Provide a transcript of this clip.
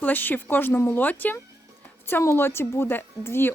Плащі в кожному лоті. В цьому лоті буде дві.